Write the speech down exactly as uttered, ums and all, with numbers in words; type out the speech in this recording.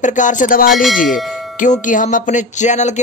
प्रकार से दबा लीजिए, क्योंकि हम अपने चैनल के।